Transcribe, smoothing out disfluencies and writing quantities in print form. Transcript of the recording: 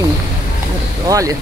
Olha.